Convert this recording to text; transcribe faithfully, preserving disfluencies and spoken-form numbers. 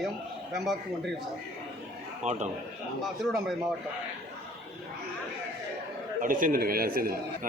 வெம்பாக்கம் ஒன்றியம் சார். மாவட்டம்? திருவண்ணாமலை மாவட்டம். அப்படியே சேர்ந்துடுங்க, எல்லாம் சேர்ந்துடுங்க.